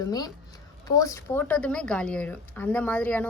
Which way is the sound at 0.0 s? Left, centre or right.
Centre.